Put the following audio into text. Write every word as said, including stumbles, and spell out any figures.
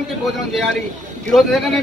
భోజనం చేయాలి. ఈ రోజు.